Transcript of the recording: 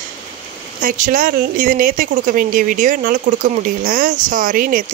ஆக்சுவலாக இது நேற்றே கொடுக்க வேண்டிய வீடியோ, என்னால் கொடுக்க முடியல, சாரி. நேற்று.